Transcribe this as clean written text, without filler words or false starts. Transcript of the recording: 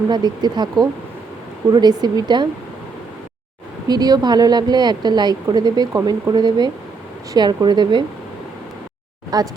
তোমরা দেখতে থাকো পুরো রেসিপিটা। ভিডিও ভালো লাগলে একটা লাইক করে দেবে, কমেন্ট করে দেবে, শেয়ার করে দেবে। আজকে।